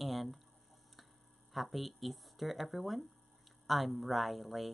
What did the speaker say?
And happy Easter, everyone. I'm Rilee.